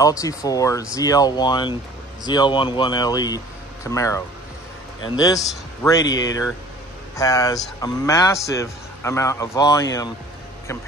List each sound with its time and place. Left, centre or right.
0.0 s speech: centre